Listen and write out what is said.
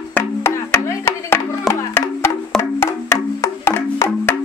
Nah, kalau itu di nomor 2.